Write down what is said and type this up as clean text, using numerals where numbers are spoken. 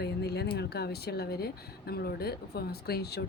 പറയുന്നില്ല. നിങ്ങൾക്ക് ആവശ്യമുള്ളവർ നമ്മളോട് സ്ക്രീൻഷോട്ട്.